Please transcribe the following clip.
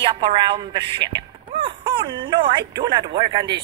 Up around the ship. Oh, no, I do not work on this.